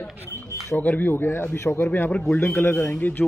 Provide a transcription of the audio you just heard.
Shocker भी हो गया है। अभी शॉकर पे यहाँ पर गोल्डन कलर कराएंगे, जो।